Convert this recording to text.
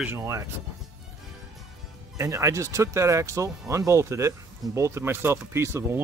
Original axle. And I just took that axle, unbolted it, and bolted myself a piece of aluminum.